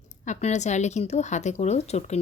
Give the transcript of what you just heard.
আপনারা চাইলে কিন্তু হাতে করেও চটকে।